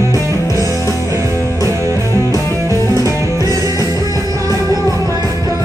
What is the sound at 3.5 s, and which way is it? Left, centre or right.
Music, right.